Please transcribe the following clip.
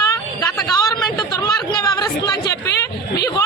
గత గవర్నమెంట్ దుర్మార్గంగా వ్యవహరిస్తుందని చెప్పి మీ.